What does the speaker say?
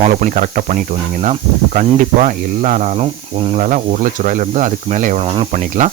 Follow பண்ணி கரெக்டாக பண்ணிட்டு வந்தீங்கன்னா கண்டிப்பாக எல்லாராலும் உங்களால் 1 லட்ச ரூபாயிலேருந்து அதுக்கு மேலே எவ்வளோ வேணாலும் பண்ணிக்கலாம்.